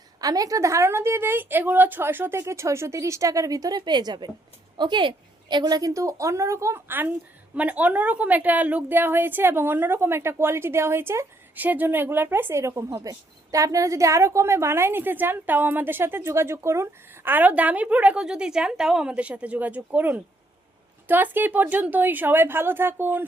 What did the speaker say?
আমি একটা ধারণা দিয়ে দেই, এগুলো 600 থেকে 630 টাকার ভিতরে পেয়ে যাবেন। ওকে, এগুলো কিন্তু অন্যরকম মানে অন্যরকম একটা লুক দেওয়া হয়েছে এবং অন্যরকম একটা কোয়ালিটি দেওয়া হয়েছে, সেজন্য এগুলোর প্রাইস এরকম হবে। তা আপনারা যদি আরও কমে বানায় নিতে চান তাও আমাদের সাথে যোগাযোগ করুন, আরও দামি প্রোডাক্টও যদি চান তাও আমাদের সাথে যোগাযোগ করুন। তো আজকে এই পর্যন্তই, সবাই ভালো থাকুন।